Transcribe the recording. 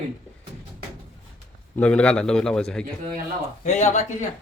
नवीन घाला, नवीन लावायचं आहे की. हे या बाकीच्या.